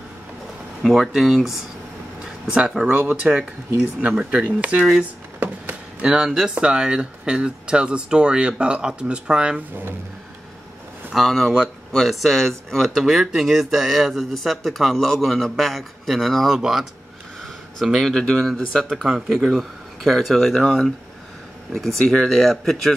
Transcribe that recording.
More things. The Sci-Fi Robotech, he's number 30 in the series. And on this side, it tells a story about Optimus Prime. I don't know what it says, but the weird thing is that it has a Decepticon logo in the back than an Autobot. So maybe they're doing a Decepticon figure character later on. You can see here they have pictures.